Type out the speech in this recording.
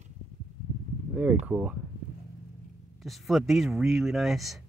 Very cool. Just flip these really nice.